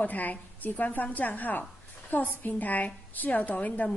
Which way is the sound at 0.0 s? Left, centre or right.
Left.